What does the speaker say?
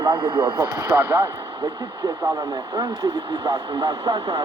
Geliyor top dışarıda. Rakip cezalarını önce gitti hizasından Serkan.